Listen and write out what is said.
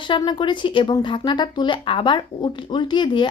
রান্না করেছি এবং ঢাকনাটা তুলে আবার উল্টিয়ে দিয়ে।